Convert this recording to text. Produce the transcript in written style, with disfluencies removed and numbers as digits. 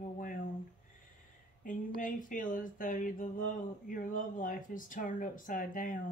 Overwhelmed. And you may feel as though your love life is turned upside down.